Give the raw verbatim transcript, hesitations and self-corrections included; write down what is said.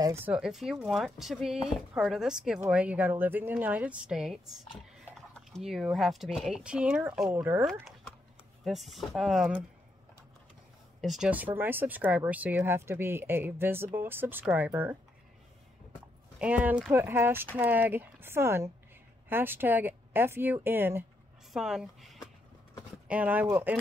Okay, so if you want to be part of this giveaway, you gotta live in the United States. You have to be eighteen or older. This um, is just for my subscribers, so you have to be a visible subscriber. And put hashtag fun, hashtag F U N, fun, and I will